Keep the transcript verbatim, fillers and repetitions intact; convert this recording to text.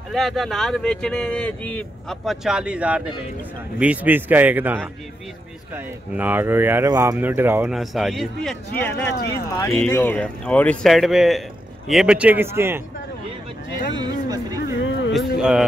अलहदा नार बेचने जी आपा चालीस हजार दे बेच। बीस बीस का एक दाना। जी, बीस बीस का एक। ना को यार, आम नो डराओ ना साजी। चीज भी अच्छी है ना, चीज माड़ी। ठीक हो गया। और इस साइड पे ये बच्चे किसके हैं? ये बच्चे इस बकरी के। इस।